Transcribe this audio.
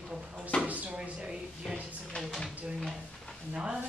Post their stories? Do you anticipate them doing that anonymous?